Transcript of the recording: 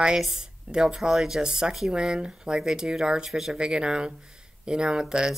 They'll probably just suck you in like they do to Archbishop Vigano, you know, with the